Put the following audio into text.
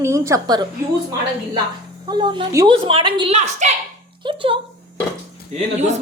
ನೀನ್ ಚಪ್ಪರು. ಯೂಸ್ ಮಾಡಂಗಿಲ್ಲ. ಅಲ್ಲ, ನಾನು ಯೂಸ್ ಮಾಡಂಗಿಲ್ಲ ಅಷ್ಟೇ. ಕಿರ್ಚು. ಏನದು? ಯೂಸ್.